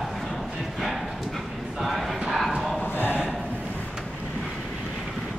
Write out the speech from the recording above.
Don't think yet. Inside the tassel of the bed.